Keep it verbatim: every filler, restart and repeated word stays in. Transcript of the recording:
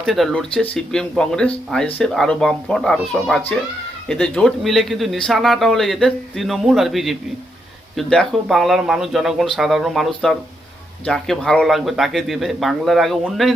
এটা লড়ছে CPM, Congress, ISF, আরও বামফ্রন্ট, আরও সব আছে। এদের জোট মিলে কিন্তু নিশানাটা হলো এদের তৃণমূল আর বিজেপি। কিন্তু দেখো, বাংলার মানুষ, জনগণ, সাধারণ মানুষ তার যাকে ভালো লাগবে তাকে দেবে। বাংলার আগে উন্নয়ন।